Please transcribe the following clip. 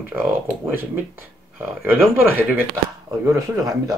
조금 위에서 밑, 요 정도로 해주겠다. 요를 수정합니다.